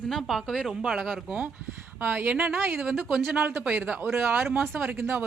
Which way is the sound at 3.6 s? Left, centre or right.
Centre.